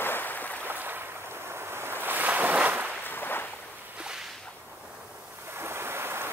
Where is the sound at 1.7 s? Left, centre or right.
Right.